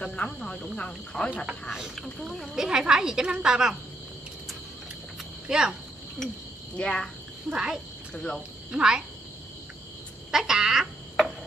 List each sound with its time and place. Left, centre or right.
0.0 s speech: centre
1.3 s a woman's voice: centre
5.5 s a woman's voice: centre
6.8 s speech: centre
7.4 s a woman's voice: centre
8.1 s cricket: centre
8.7 s a woman's voice: centre
10.3 s frog: centre